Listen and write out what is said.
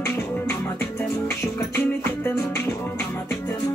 oh mama tetema, shuka chini tetema, oh mama tetema.